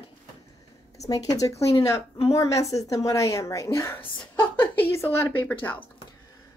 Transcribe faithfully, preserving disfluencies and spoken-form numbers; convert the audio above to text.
Because my kids are cleaning up more messes than what I am right now. So I use a lot of paper towels.